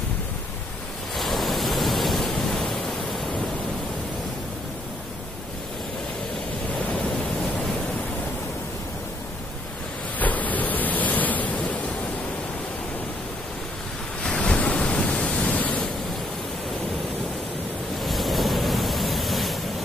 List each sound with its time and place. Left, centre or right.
1.1 s waves: centre
10.1 s a sound: left
14.4 s pink noise: left
15.5 s pink noise: left
18.0 s waves: centre